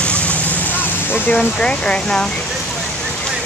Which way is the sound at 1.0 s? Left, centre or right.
Left.